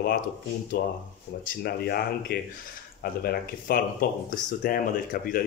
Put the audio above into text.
Provato appunto a, come accennavi anche, ad avere a che fare un po' con questo tema del capitalismo.